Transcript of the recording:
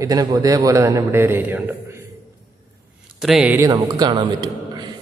ഇതിന് ഇതേപോലെ തന്നെ ഇവിടെ ഒരു ഏരിയ ഉണ്ട്. ഇത്രയും ഏരിയ നമുക്ക് കാണാൻ പറ്റും.